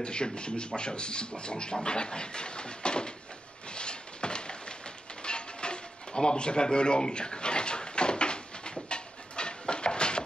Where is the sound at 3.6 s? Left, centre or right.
Left.